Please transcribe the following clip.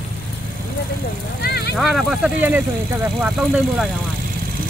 ရောင်းရတာပေါ့။ 17ရက်နေ့ဆိုရင်ဟိုက3သိန်းမို့လောက်ရောင်းရတယ်။